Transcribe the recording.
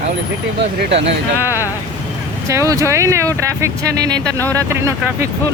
City bus return આવી. હા, જેવું જોઈને એવું ટ્રાફિક છે નહીં, નહીંતર નવરાત્રીનું ટ્રાફિક ફૂલ.